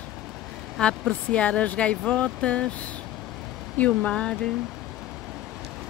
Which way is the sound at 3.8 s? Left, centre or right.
Centre.